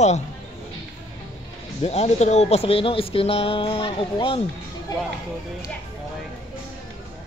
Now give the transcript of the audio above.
Ah. Dito ka upo sa ano, screen na upuan. 1, 2, 3. Okay.